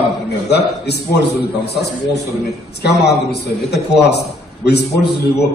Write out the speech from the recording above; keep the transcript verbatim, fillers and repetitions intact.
Например, да, использовали там со спонсорами, с командами своими, это классно. Вы использовали его.